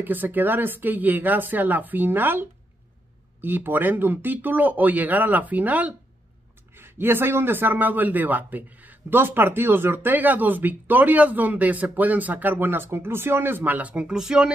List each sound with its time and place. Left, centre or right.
0.0 s a man's voice: right
6.8 s a man's voice: right
14.1 s speech: centre